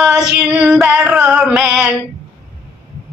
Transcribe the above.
Environment.